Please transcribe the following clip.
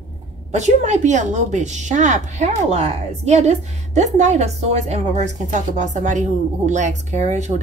But you might be a little bit shy, paralyzed. Yeah, this Knight of Swords in reverse can talk about somebody who lacks courage, who